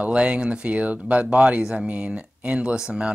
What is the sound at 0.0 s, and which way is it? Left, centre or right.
Speech, centre.